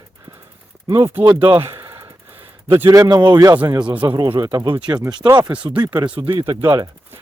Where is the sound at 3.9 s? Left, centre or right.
Right.